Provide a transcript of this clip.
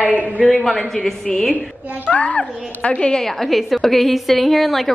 I really wanted you to see. Yeah, can you read it? Okay, yeah. Okay, so, okay, he's sitting here in a